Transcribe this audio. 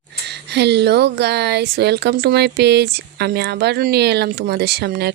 Hello guys, welcome to my page. আমি আবারও নিয়ে এলাম তোমাদের সামনে।